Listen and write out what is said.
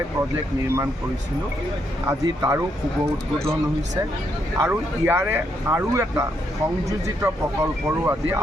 Project নিৰ্মাণ কৰিছিলোঁ, আজি তাৰো শুভ উদ্বোধন হৈছে আৰু ইয়াৰে আৰু এটা সংযোজিত প্ৰকল্পৰো আজি।